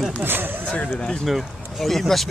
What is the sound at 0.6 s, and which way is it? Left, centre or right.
Speech, left.